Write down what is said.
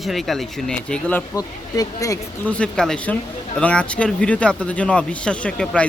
Sari collection নিয়েছে। এগুলোর প্রত্যেকটা এক্সক্লুসিভ কালেকশন এবং আজকের ভিডিওতে আপনাদের জন্য অবিশ্বাস্য একটা প্রাইস।